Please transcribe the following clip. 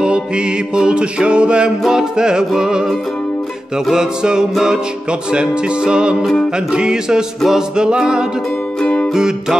All people to show them what they're worth. They're worth so much, God sent his son, and Jesus was the lad who died.